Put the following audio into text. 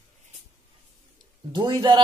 2 দ্বারা।